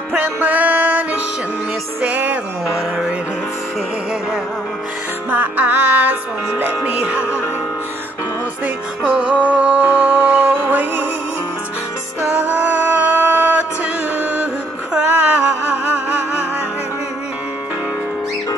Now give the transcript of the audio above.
Premonition misses what I really feel. My eyes won't let me hide, 'cause they always start to cry.